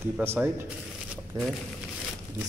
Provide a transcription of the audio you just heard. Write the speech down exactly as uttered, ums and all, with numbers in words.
Keep aside. Okay, this.